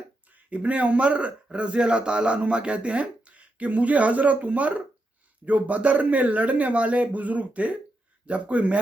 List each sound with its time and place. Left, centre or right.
0.3 s a man's voice: right